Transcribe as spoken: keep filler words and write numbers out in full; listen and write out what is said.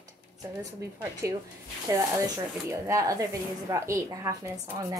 So this will be part two to that other short video. That other video is about eight and a half minutes long.